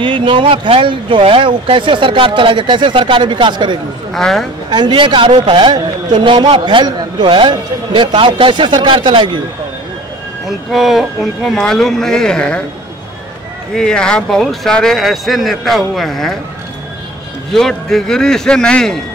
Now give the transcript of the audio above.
ये नौवां फेल जो है वो कैसे सरकार चलाएगी, कैसे सरकार विकास करेगी? एनडीए का आरोप है जो नौवां फेल जो है नेता वो कैसे सरकार चलाएगी? उनको मालूम नहीं है कि यहाँ बहुत सारे ऐसे नेता हुए हैं जो डिग्री से नहीं।